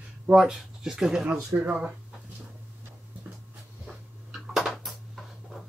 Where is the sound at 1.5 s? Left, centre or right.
Right.